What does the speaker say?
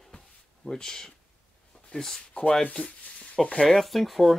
which is quite okay, I think, for